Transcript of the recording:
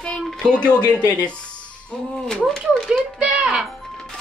東京限定です。東京限定。